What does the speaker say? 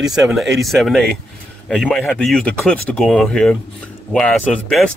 87 to 87A, and you might have to use the clips to go on here. Wire. So it's best.